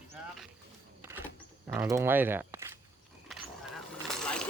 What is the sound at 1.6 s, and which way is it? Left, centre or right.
Speech, centre.